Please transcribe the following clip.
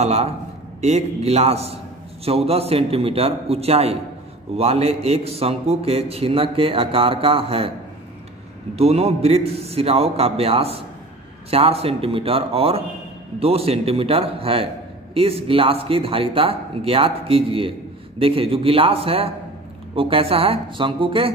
वाला एक गिलास 14 सेंटीमीटर ऊंचाई वाले एक शंकु के छिन्नक के आकार का है। दोनों वृत्त सिराओं का व्यास 4 सेंटीमीटर और 2 सेंटीमीटर है। इस गिलास की धारिता ज्ञात कीजिए। देखिए जो गिलास है वो कैसा है, शंकु के।